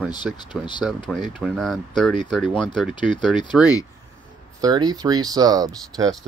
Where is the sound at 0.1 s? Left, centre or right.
Centre.